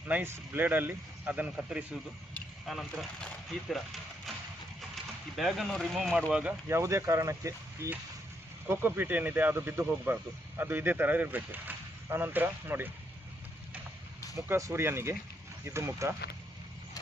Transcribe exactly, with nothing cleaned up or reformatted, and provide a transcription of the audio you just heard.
Nice ಬ್ಲೇಡಲ್ಲಿ ಅದನ್ನು ಕತ್ತರಿಸುವುದು. ಆನಂತರ ಈ ಥರ ಈ ಬ್ಯಾಗನ್ನು ರಿಮೂವ್ ಮಾಡುವಾಗ ಯಾವುದೇ ಕಾರಣಕ್ಕೆ ಈ ಕೋಕೋಪೀಟ್ ಏನಿದೆ ಅದು ಬಿದ್ದು ಹೋಗಬಾರ್ದು, ಅದು ಇದೇ ಥರ ಇರಬೇಕು. ಆನಂತರ ನೋಡಿ, ಮುಖ ಸೂರ್ಯನಿಗೆ, ಇದು ಮುಖ.